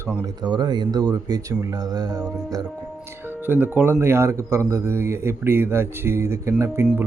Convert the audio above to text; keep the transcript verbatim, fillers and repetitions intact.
பேசுவாங்களே தவிர எந்த ஒரு பேச்சும் இல்லாத ஒரு இதாக இருக்கும். ஸோ இந்த குழந்தை யாருக்கு பிறந்தது, எப்படி இதாச்சு, இதுக்கு என்ன பின்புலம்.